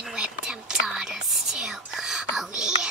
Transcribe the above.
Whipped Temptatas too. Oh yeah.